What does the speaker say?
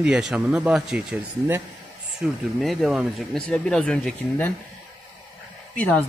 Yaşamını bahçe içerisinde sürdürmeye devam edecek. Mesela biraz öncekinden biraz